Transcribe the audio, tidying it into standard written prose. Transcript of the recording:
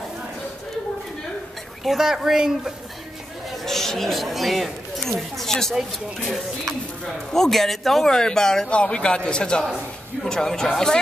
Pull that ring. Jeez, man. Dude, it's just. We'll get it. Don't worry about it. Oh, we got this. Heads up. Let me try. Let me try. I see.